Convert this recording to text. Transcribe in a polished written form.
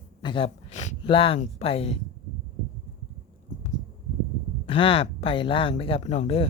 นะครับ ล่างไป 5 ไปล่างนะครับพี่น้องเด้อ